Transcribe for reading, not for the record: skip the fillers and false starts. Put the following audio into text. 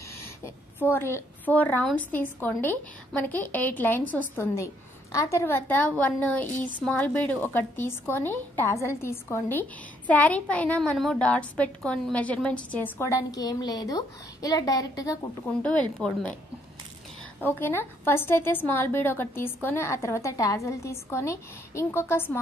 Four rounds తీసుకోండి, మనకి 8 lines వస్తుంది. ఆ తర్వాత 1 ఈ స్మాల్ బీడ్ ఒకటి తీసుకొని టాజల్ తీసుకోండి. శారీ పైన మనము డాట్స్ పెట్టుకొని మెజర్మెంట్స్ చేసుకోవడానికి ఏం లేదు, ఇలా డైరెక్ట్గా కుట్టుకుంటూ వెళ్ళిపోవడమే. ఓకేనా? ఫస్ట్ అయితే స్మాల్ బీడ్ ఒకటి తీసుకొని ఆ తర్వాత టాజల్ తీసుకొని ఇంకొక స్మాల్